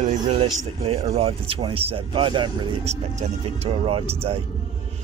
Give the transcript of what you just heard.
Realistically, it arrived the 27th. I don't really expect anything to arrive today.